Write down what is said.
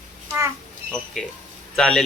हा. ओके, चालेल.